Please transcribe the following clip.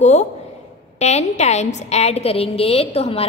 को 10 times add करेंगे तो हमारा।